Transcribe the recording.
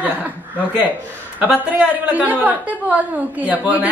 Okay, അപ്പൊ അത്രയും കാര്യങ്ങളൊക്കെയാണ്. പുറത്ത് പോവാതെ നോക്കി. അപ്പൊ.